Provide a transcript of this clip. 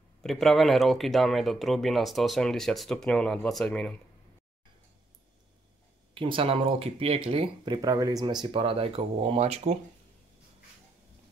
Pripravené rolky dáme do truby na 180 stupňov na 20 minút. Kým sa nám rolky piekli, pripravili sme si paradajkovú omáčku.